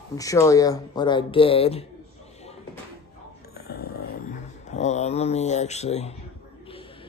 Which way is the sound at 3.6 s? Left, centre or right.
Left.